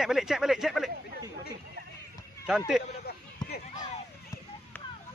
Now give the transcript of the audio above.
Check balik, check balik, check balik. Cantik.